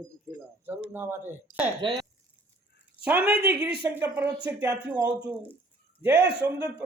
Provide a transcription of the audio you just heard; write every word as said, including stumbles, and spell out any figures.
જરૂર ના માટે. સામે જે ગિરિશંકર પર્વત છે ત્યાંથી હું આવું છું. જે સોમદત્ત.